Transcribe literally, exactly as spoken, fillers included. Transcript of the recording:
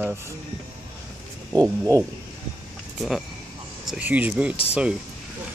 Whoa, whoa. Look at that. It's a huge boot, so.